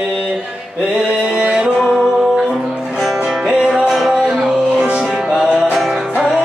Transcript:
Pero queda la música.